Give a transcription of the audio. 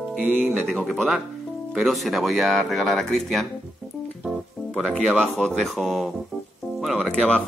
Y le tengo que podar, pero se la voy a regalar a Cristian. Por aquí abajo os dejo, bueno, por aquí abajo.